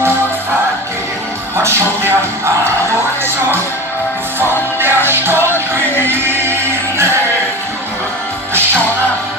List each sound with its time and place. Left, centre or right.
1.6 s music: right
4.4 s music: right